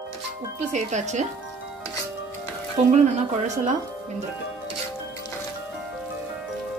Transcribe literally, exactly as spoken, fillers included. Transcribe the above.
உப்பு சேர்த்தாச்சு. பொங்கலும் நல்லா குழசலாக வெந்திருக்கு.